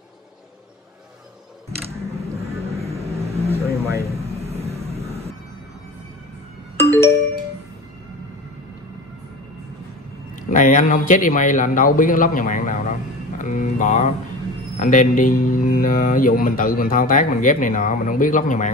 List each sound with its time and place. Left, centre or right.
1.9 s a sound: centre
3.5 s vehicle: centre
10.5 s speech: left